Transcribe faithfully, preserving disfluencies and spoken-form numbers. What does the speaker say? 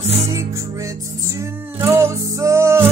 Secrets to know so.